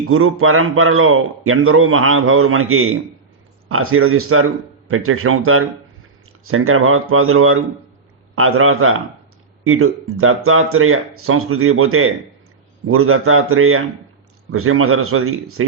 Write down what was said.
గురు పరంపరలో ఎందరో మహానుభావులు మనకి ఆశీర్వదిస్తారు, ప్రత్యక్షమవుతారు. శంకర భగవత్పాదుల వారు, ఆ తర్వాత ఇటు దత్తాత్రేయ సంస్కృతికి పోతే గురు దత్తాత్రేయ, నృసింహ సరస్వతి, శ్రీ.